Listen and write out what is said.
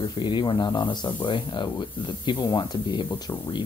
Graffiti, we're not on a subway. The people want to be able to read.